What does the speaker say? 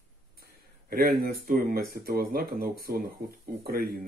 Реальная стоимость этого знака на аукционах Украины.